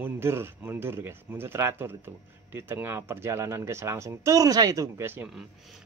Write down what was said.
Mundur, mundur guys, mundur teratur itu. Di tengah perjalanan guys langsung turun saya itu guys ya.